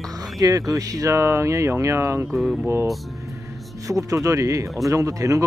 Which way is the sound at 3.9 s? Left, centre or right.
Right.